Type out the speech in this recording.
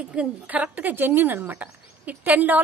కరెక్ట్గా జెన్యున్ అనమాట. ఈ $10.